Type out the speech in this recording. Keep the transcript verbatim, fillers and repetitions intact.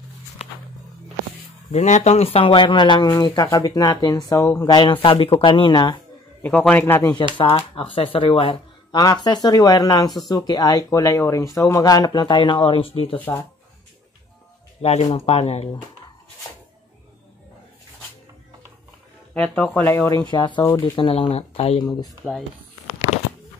Then itong isang wire na lang yung ikakabit natin. So gaya ng sabi ko kanina, i-connect natin siya sa accessory wire. Ang accessory wire ng Suzuki ay kulay orange. So maghanap lang tayo ng orange dito sa lalim ng panel. Ito kulay orange siya. So dito na lang na tayo mag-splice.